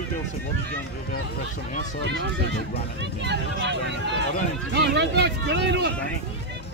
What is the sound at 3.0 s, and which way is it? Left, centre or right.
Speech, right.